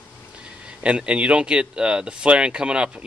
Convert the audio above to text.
And you don't get the flaring coming up.